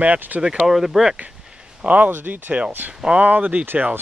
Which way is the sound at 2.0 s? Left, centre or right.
Right.